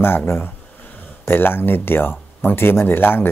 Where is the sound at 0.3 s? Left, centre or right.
Left.